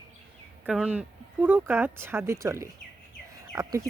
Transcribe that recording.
কারণ পুরো কাজ ছাদে চলে। আপনি কি